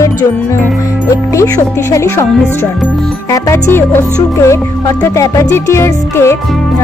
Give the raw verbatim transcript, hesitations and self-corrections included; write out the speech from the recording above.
জন্য একটি শক্তিশালী সংমিশ্রণ। অ্যাপাচি অশ্রুকে, অর্থাৎ অ্যাপাচি টিয়ার্সকে।